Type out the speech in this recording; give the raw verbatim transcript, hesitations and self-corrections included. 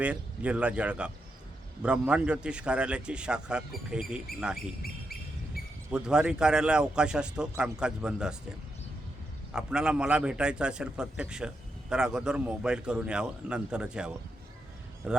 जिल्हा जळगाव. ब्रह्मांड ज्योतिष कार्यालयाची शाखा कुठेही नाही. बुधवारी कार्यालय अवकाश असतो, कामकाज बंद असते. आपणाला मला भेटायचं असेल प्रत्यक्ष तर अगोदर मोबाईल करून यावं, नंतरच यावं.